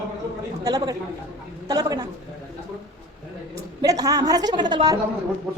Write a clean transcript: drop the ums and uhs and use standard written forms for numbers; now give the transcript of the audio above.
तलवार पकड, तलवार पकड ना बेटा. हा, महाराज कशी पकडतात तलवार?